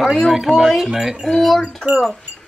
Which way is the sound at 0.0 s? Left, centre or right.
Centre.